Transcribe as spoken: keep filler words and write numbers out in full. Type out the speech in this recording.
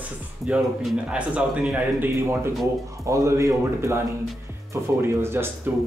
Your opinion. As a South Indian, I didn't really want to go all the way over to Pilani for four years just to